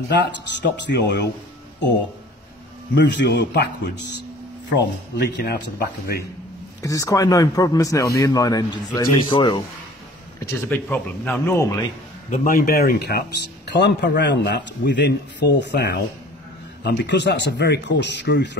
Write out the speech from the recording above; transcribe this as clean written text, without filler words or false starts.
And that stops the oil, or moves the oil backwards from leaking out of the back of the... Because it's quite a known problem, isn't it, on the inline engines, that they leak oil? It is a big problem. Now, normally, the main bearing caps clamp around that within 4 thou, and because that's a very coarse screw thread,